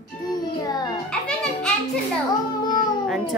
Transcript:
Yeah. I think an antelope.